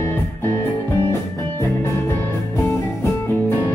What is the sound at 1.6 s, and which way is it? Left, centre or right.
Music, left.